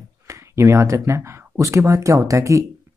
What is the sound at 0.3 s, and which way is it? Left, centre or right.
Speech, right.